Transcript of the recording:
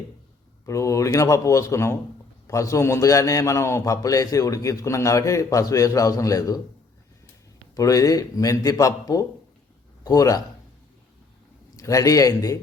ఇప్పుడు ఉడికిన పప్పు పోసుకున్నాము. పసుపు ముందుగానే మనం పప్పులు వేసి ఉడికించుకున్నాం కాబట్టి పసుపు వేసుడు అవసరం లేదు. ఇప్పుడు ఇది మెంతి పప్పు కూర రెడీ అయింది.